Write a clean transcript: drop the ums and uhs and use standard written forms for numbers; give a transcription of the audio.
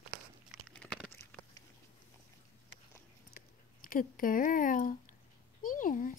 Good girl. Yeah.